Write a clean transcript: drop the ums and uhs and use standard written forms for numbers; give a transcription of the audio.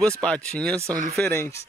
Duas patinhas são diferentes.